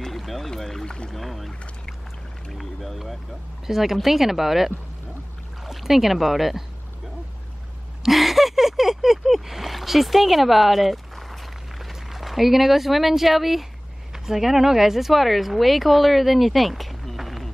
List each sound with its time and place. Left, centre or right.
0.1 s boat: centre
0.6 s rowboat: centre
0.8 s speech: left
1.1 s speech: centre
3.6 s speech: centre
8.0 s a sound: centre
14.1 s speech: centre